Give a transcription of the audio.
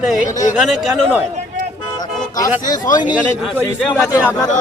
এখানে কেন নয়? এখনো কাজ শেষ হয়নি। এখানে দুটো স্কুল আছে আপনার।